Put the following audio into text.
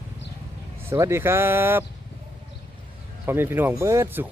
สวัสดีครับ พ่อแม่พี่น้องเบิดสุ